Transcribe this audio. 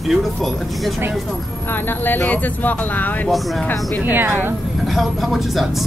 Beautiful. And did you get your nails done? Not really. No? I just walk around and Walk around. Come with her. How much is that?